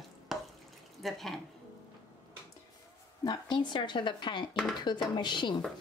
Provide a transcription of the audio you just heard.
The pen. Now insert the pen into the machine.